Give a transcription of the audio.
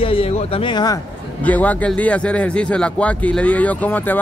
Llegó también, ajá. Llegó aquel día a hacer ejercicio en la Cuaqui y le digo yo, ¿cómo te va?